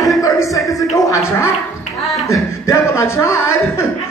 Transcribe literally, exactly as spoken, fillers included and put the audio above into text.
Here thirty seconds ago? I tried. Devil, I tried.